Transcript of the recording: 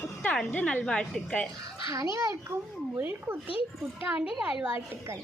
புத்தாண்டு நல்வாழ்த்துக்கள். அனைவருக்கும் முள்குத்தில் புத்தாண்டு நல்வாழ்த்துக்கள்.